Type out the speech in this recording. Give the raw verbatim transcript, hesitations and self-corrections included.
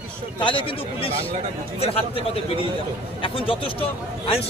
তাহলে কিন্তু পুলিশের হাত থেকে হয়তো বেরিয়ে যাবে। এখন যথেষ্ট আইন।